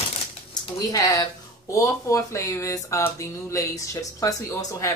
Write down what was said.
We have all four flavors of the new Lay's chips. Plus, we also have